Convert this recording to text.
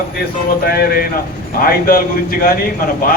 భారతదేశంలో తయారైన ఆయుధాల గురించి కానీ, మన